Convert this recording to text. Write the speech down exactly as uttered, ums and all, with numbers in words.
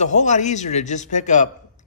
A whole lot easier to just pick up